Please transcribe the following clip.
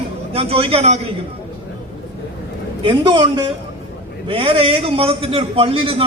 ഞാൻ ചോദിക്കാൻ ആഗ്രഹിക്കുന്നു, എന്തുകൊണ്ട് വേറെ ഏത് മതത്തിന്റെ ഒരു പള്ളിയിൽ?